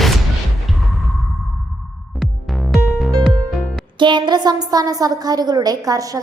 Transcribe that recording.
കേന്ദ്ര സംസ്ഥാന സർക്കാരുകളുടെ കർഷക